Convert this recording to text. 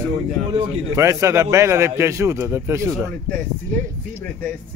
Volevo chiedere, Però è stata bella, ti è piaciuto? Ti è piaciuto? Io sono nel tessile, fibre tessili.